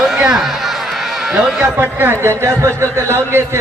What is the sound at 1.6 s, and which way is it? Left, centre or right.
Speech, right.